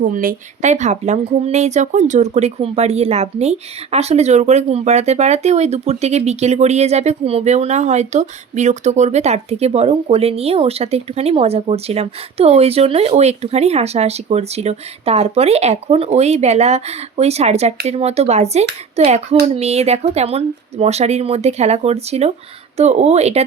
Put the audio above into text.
ঘুম নেই। তাই ভাবলাম ঘুম নেই যখন জোর করে ঘুম পাড়িয়ে লাভ নেই। আসলে জোর করে ঘুম পাড়াতে পাড়াতে ওই দুপুর থেকে বিকেল গড়িয়ে যাবে, ঘুমোবেও না, হয়তো বিরক্ত করবে। তার থেকে বরং কোলে নিয়ে ওর সাথে একটুখানি মজা করছিলাম, তো ওই জন্যই ও একটুখানি হাসাহাসি করছিল। তারপরে এখন ওই বেলা ওই 4:30-এর মতো বাজে। তো এখন মেয়ে দেখো কেমন মশারির মধ্যে খেলা করছিল। তো ও এটা।